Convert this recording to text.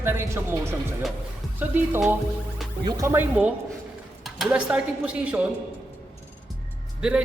Na range of motion sa'yo. So dito, yung kamay mo, mula starting position, diretso.